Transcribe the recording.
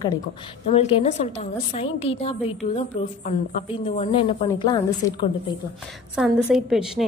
கிடைக்கும். நம்மளுக்கு என்ன சொல்லிட்டாங்க? Sine theta by two தான் ப்ரூஃப் பண்ணணும். அப்போ இந்த ஒன்றை என்ன பண்ணிக்கலாம்? அந்த சைட் கொண்டு போய்க்கலாம். ஸோ அந்த சைட் போயிடுச்சுன்னா.